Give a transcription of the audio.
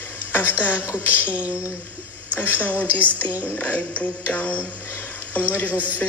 After cooking, after all this thing, I broke down. I'm not even feeling.